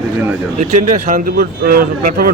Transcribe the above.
বিভিন্ন জন। এই ট্রেনটা শান্তিপুর প্ল্যাটফর্মে।